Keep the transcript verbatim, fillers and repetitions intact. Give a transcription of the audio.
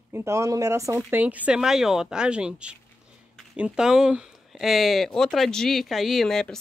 Então, a numeração tem que ser maior, tá, gente? Então, é, outra dica aí, né,